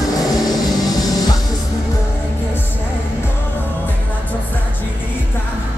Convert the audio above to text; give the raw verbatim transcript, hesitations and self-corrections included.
Ma che splendore che sei nella tua fragilità.